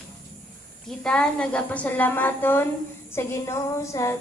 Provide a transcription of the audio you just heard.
Kita nagapasalamaton sa Ginoo sa.